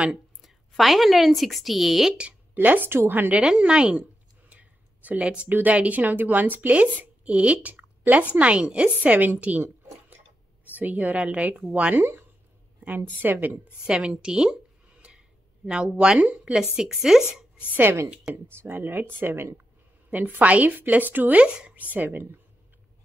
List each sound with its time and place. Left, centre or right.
0.4 s speech: centre
2.5 s speech: right
3.3 s a woman's voice: centre
4.5 s a sound: right
5.5 s speech: right
10.7 s speech: right
12.0 s speech: right
13.8 s a sound: centre
16.7 s a woman's voice: centre
17.6 s speech: right
20.1 s speech: right